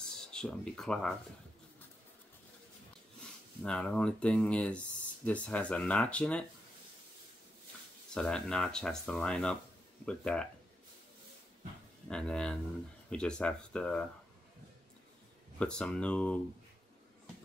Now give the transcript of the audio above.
Shouldn't be clogged. Now the only thing is this has a notch in it, so that notch has to line up with that. And then we just have to put some new